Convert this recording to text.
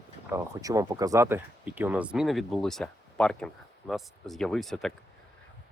Хочу вам показати, які у нас зміни відбулися. Паркінг у нас з'явився так.